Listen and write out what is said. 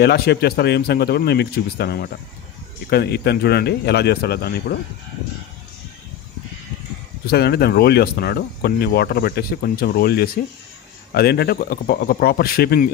ఎలా షేప్ చేస్తారో ఏం సంగతి కూడా నేను మీకు చూపిస్తాను అనమాట. ఇక్కడ ఇతను చూడండి ఎలా చేస్తాడో దాన్ని. ఇప్పుడు చూసారండి, దాన్ని రోల్ చేస్తున్నాడు. కొన్ని వాటర్ పెట్టేసి కొంచెం రోల్ చేసి అదేంటంటే ఒక ప్రాపర్ షేపింగ్.